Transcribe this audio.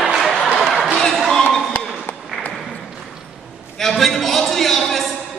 What is wrong with you? Now bring them all to the office.